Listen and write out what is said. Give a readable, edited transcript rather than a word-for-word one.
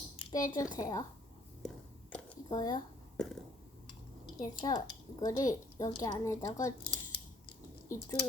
빼주세요. 이거요. 그래서 이거를 여기 안에다가 이쪽.